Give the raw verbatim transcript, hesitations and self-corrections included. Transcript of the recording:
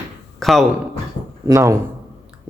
খাও, নাও।